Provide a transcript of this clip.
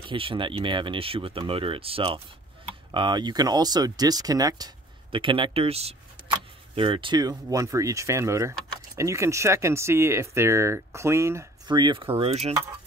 Indication that you may have an issue with the motor itself. You can also disconnect the connectors. There are two, one for each fan motor. And you can check and see if they're clean, free of corrosion.